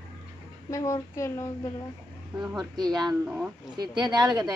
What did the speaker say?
Mejor que no, ¿verdad? Mejor que ya no. Si tiene algo de